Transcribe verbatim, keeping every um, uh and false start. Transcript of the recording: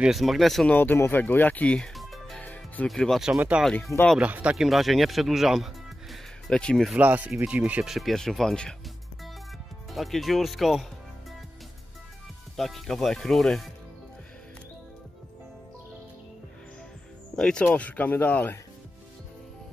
Z magnesu neodymowego, jak i z wykrywacza metali. Dobra, w takim razie nie przedłużam. Lecimy w las i widzimy się przy pierwszym fancie. Takie dziursko, taki kawałek rury. No i co, szukamy dalej.